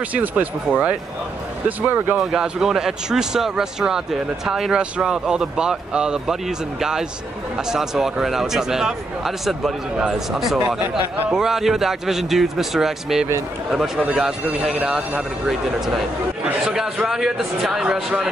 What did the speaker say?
Seen this place before, right? This is where we're going, guys. We're going to Etrusca Ristorante, an Italian restaurant with all the buddies and guys. I sound so awkward right now. What's up, man? I just said buddies and guys. I'm so awkward. But we're out here with the Activision dudes, Mr. X, Maven, and a bunch of other guys. We're gonna be hanging out and having a great dinner tonight. So guys, we're out here at this Italian restaurant.